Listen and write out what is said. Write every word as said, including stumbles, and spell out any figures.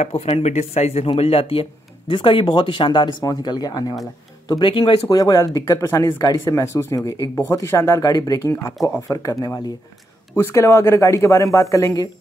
आपको फ्रंट में disc size देखने को मिल जाती है, जिसका ये बहुत ही शानदार रिस्पॉन्स निकल के आने वाला है। तो ब्रेकिंग वाइज कोई आपको ज़्यादा दिक्कत परेशानी इस गाड़ी से महसूस नहीं होगी। एक बहुत ही शानदार गाड़ी ब्रेकिंग आपको ऑफर करने वाली है। उसके अलावा अगर गाड़ी के बारे में बात कर लेंगे।